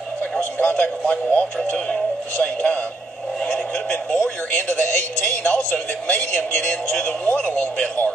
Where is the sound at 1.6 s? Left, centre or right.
Left.